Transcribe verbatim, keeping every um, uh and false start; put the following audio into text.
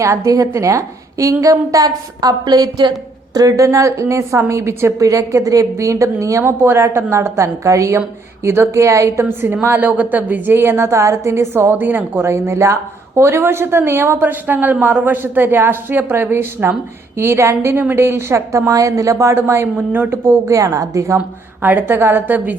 അദ്ദേഹത്തിന് income tax appellate ട്രിബ്യൂണലിനെ സമീപിച്ച് പിഴയ്ക്കെതിരെ വീണ്ടും നിയമ പോരാട്ടം നടത്താൻ കഴിയും. ഇതൊക്കെയായിട്ടും സിനിമാ ലോകത്ത് വിജയ് എന്ന താരത്തിന്റെ സ്വാധീനം കുറയുന്നില്ല. ഒരു വശത്ത് നിയമപ്രശ്നങ്ങൾ, മറുവശത്ത് രാഷ്ട്രീയ പ്രവേശനം. ഈ രണ്ടിനുമിടയിൽ ശക്തമായ നിലപാടുമായി മുന്നോട്ടു പോവുകയാണ് അദ്ദേഹം. അടുത്ത കാലത്ത്.